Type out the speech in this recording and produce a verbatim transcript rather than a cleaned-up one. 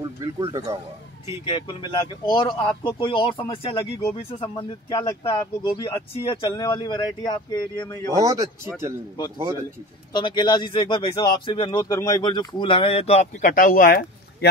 बिल्कुल टका हुआ है। ठीक है, कुल मिला के। और आपको कोई और समस्या लगी गोभी से संबंधित? क्या लगता है आपको, गोभी अच्छी है, चलने वाली वैरायटी है आपके एरिया में? ये बहुत अच्छी चलनी, बहुत बहुत अच्छी चलनी। तो मैं कैलाश जी से एक बार भाई साहब आपसे भी अनुरोध करूंगा, एक बार जो फूल है ये तो आपके कटा हुआ है।